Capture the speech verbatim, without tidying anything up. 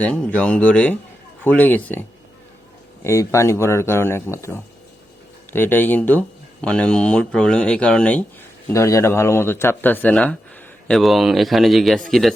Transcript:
জং ধরে ফুলে গেছে এই পানি পড়ার কারণে একমাত্র। তো এটাই কিন্তু মানে মূল প্রবলেম, এই কারণেই দরজাটা ভালো মতো চাপতেছে না। এবং এখানে যে গ্যাসকিট।